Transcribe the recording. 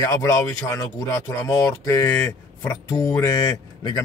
A Vlahovic hanno augurato la morte, fratture, legamenti.